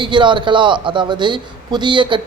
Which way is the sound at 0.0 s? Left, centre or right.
Centre.